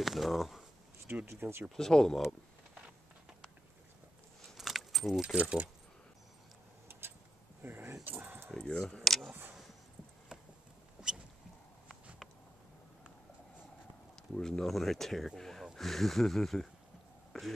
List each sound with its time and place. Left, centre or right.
0.0 s speech: centre
1.2 s speech: right
1.8 s speech: centre
4.6 s keys jangling: centre
5.2 s speech: right
6.9 s a sound: right
8.2 s keys jangling: right
8.5 s speech: centre
11.0 s boat: right
14.3 s speech: centre